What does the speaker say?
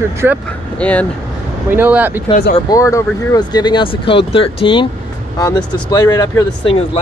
Trip, and we know that because our board over here was giving us a code 13 on this display right up here. This thing is